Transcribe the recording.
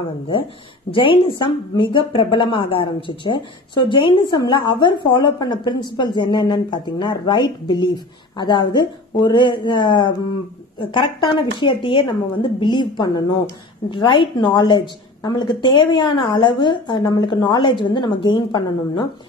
வந்து ஜெயினிசம் மிக பிரபலமாக ஆரம்பிச்சிச்சு. ஸோ ஜெயினிசம்ல அவர் ஃபாலோ பண்ண பிரின்சிபல்ஸ் என்னென்னு பார்த்தீங்கன்னா, ரைட் பிலீஃப், அதாவது ஒரு கரெக்டான விஷயத்தையே நம்ம வந்து பிலீவ் பண்ணணும். ரைட் நாலேஜ், நம்மளுக்கு தேவையான அளவு நம்மளுக்கு நாலேஜ் வந்து நம்ம கெயின் பண்ணணும்னு.